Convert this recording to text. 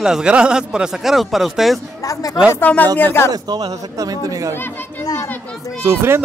Las gradas para sacar para ustedes las mejores tomas, mi Edgar. Las mejores tomas, exactamente, mi Gaby. Claro que sí. Sufriendo.